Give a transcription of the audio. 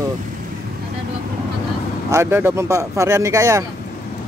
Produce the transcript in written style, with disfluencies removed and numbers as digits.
Ada 24 Ada 24 varian nih Kak ya.